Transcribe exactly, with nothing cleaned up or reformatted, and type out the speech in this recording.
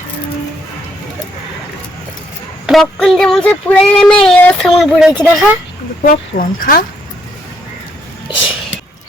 Popcorn যেমন সে পুড়ে যায় না, এ তেমন পুড়েছে দেখা। পপকর্ন খা।